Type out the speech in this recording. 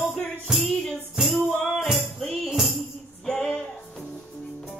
She just do what it please, yeah.